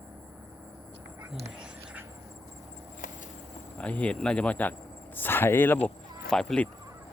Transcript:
สาเหตุน่าจะมาจากสายระบบฝ่ายผลิต